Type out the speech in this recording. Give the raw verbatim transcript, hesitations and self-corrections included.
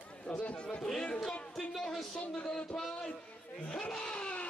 Dat is echt met de Hier komt hij nog eens zonder dat het waait. Hoppa!